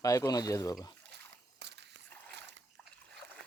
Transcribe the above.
पाय कोणाचे आहेत बाबा?